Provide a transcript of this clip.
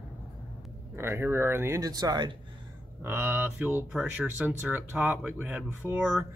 All right, here we are on the engine side. Fuel pressure sensor up top like we had before.